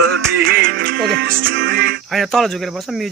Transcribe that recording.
Okay, होइन, तल झुकेर बस्छ। म्युजिक।